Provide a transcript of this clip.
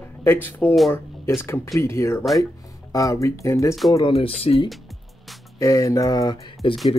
X4 is complete here, right? And let's go on and see, and it's giving.